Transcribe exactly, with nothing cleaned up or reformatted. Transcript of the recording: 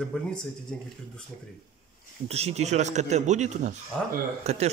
Больницы эти деньги предусмотреть. Уточните еще раз, ка тэ будет у нас? А? ка тэ.